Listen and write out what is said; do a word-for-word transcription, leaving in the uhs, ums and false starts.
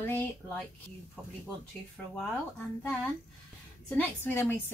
Like you probably want to for a while. And then, so next we then we